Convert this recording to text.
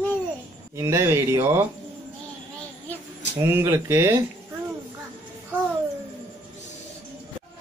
இந்த வீடியோ உங்களுக்கு.